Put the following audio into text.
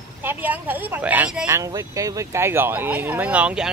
Nè bây giờ ăn thử bằng Phải ăn đi. Ăn với cái gỏi mới ngon chứ ăn.